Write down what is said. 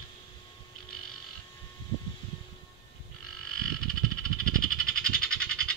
(no speech)